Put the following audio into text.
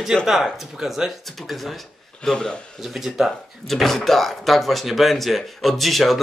Będzie tak. Co pokazać? Co pokazałeś? Dobra. Że będzie tak. Że będzie tak, tak właśnie będzie. Od dzisiaj, od